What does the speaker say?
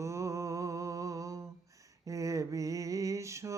এ বিশ্ব।